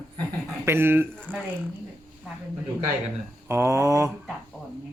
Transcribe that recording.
เป็น มะเร็งนี่มาเป็น มันอยู่ใกล้กันนะ อ๋อ ที่ตับอ่อนไง